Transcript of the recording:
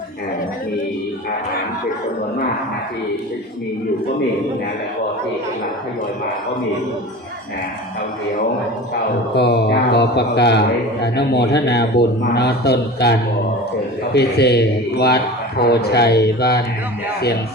มีอาหารเป็นจำนวนมากนะที่มีอยู่ก็มีนะแล้วก็ที่กำลังทยอยมาก็มีนะข้าวเหนียวข้าว ก็ขอประกาศอนุโมทนาบุญเนาะต้นกัน พิเศษวัดโพชัยบ้านเสียง